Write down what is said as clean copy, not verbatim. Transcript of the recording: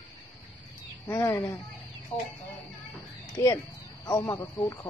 ហ្នឹងហើយណា ទៀតអូសមកកគូត។